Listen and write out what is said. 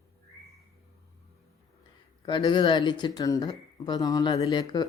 കടുക് താളിച്ചിട്ടുണ്ട്. അപ്പോൾ നമ്മളതിലേക്ക്